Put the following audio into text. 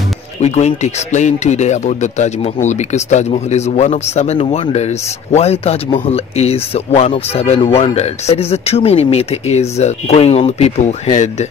We're going to explain today about the Taj Mahal because Taj Mahal is one of seven wonders. Why Taj Mahal is one of seven wonders? There is a too many myth is going on the people's head.